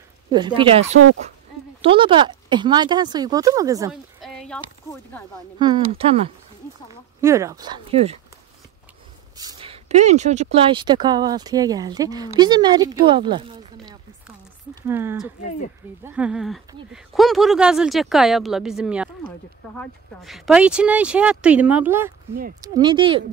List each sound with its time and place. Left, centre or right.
0.3 s speech: centre
3.9 s a sound: centre
5.6 s speech: centre
9.4 s speech: centre